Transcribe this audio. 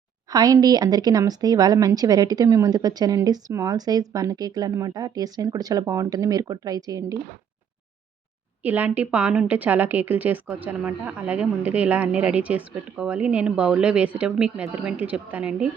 Hi అండి, అందరికీ నమస్తే. ఇవాళ మంచి వెరైటీతో మీ ముందుకు వచ్చానండి. Small size bun కేకులు అనమాట. టేస్ట్ అనేది కూడా చాలా బాగుంటుంది, మీరు కూడా ట్రై చేయండి. ఇలాంటి పాన్ ఉంటే చాలా కేకులు చేసుకోవచ్చు అనమాట. అలాగే ముందుగా ఇలా అన్నీ రెడీ చేసి పెట్టుకోవాలి. నేను బౌల్లో వేసేటప్పుడు మీకు మెజర్మెంట్లు చెప్తానండి.